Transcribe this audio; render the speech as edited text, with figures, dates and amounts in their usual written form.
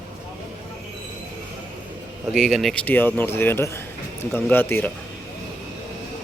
ಹಾಗೆ ಈಗ ನೆಕ್ಸ್ಟ್ ಯಾವ್ದು ನೋಡ್ತಿದ್ದೀವಿ ಅಂದರೆ ಗಂಗಾ ತೀರ.